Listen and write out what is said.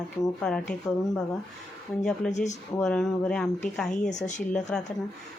किंवा पराठे करून बघा. म्हणजे आपलं जे वरण वगैरे आमटी काही असं शिल्लक राहतं ना.